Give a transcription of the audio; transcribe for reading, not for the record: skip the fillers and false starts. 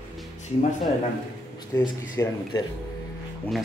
Si más adelante ustedes quisieran meter una